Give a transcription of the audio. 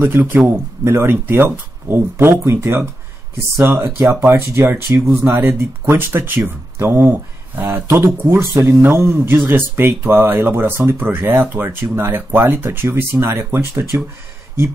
Daquilo que eu melhor entendo, ou um pouco entendo, que é a parte de artigos na área de quantitativa. Então, todo o curso ele não diz respeito à elaboração de projeto, artigo na área qualitativa, e sim na área quantitativa. E